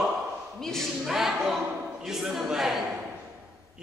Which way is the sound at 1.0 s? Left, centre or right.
Centre.